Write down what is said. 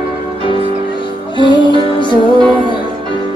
Hangs over.